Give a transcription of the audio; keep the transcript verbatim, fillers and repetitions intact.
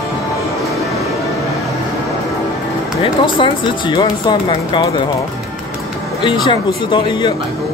哎，都三十几万，算蛮高的齁。印象不是都一样？